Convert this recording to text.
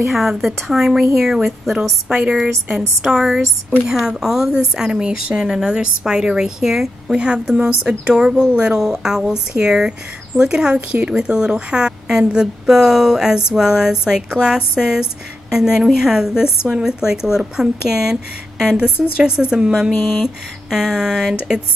We have the time right here with little spiders and stars. We have all of this animation, another spider right here. We have the most adorable little owls here. Look at how cute with the little hat and the bow, as well as like glasses. And then we have this one with like a little pumpkin, and this one's dressed as a mummy, and it's